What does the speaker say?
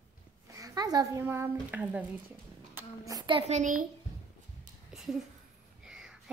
I love you, Mommy. I love you too. Stephanie.